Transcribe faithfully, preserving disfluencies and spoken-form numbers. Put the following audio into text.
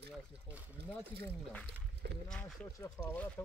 مینا چی که مینا؟ مینا شو چه خواهرات.